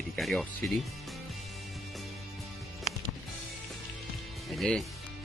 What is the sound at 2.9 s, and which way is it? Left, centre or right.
Music, left.